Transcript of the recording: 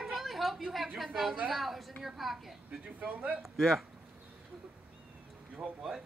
I really hope you have $10,000 in your pocket. Did you film that? Yeah. You hope what?